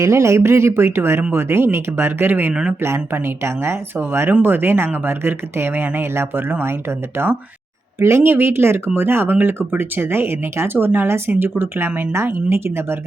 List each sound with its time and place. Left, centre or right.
0.0 s speech: right
2.5 s speech: centre
2.8 s speech: right
7.9 s speech: right